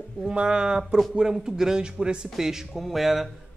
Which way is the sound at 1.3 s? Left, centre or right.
Centre.